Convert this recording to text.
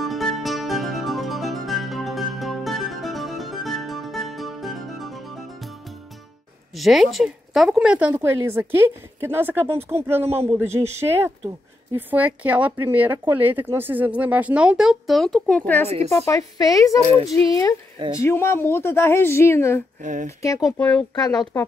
Gente, tava comentando com a Elisa aqui que nós acabamos comprando uma muda de enxerto e foi aquela primeira colheita que nós fizemos lá embaixo. Não deu tanto quanto essa que papai fez a mudinha de uma muda da Regina. Quem acompanha o canal do papai.